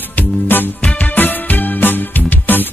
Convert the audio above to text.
(no speech)